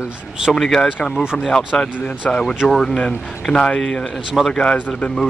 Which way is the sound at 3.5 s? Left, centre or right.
Left.